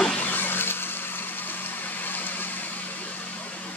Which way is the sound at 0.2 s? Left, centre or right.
Left.